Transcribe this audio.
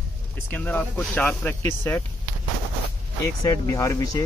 इसके अंदर आपको 4 प्रैक्टिस सेट, एक सेट बिहार विशेष।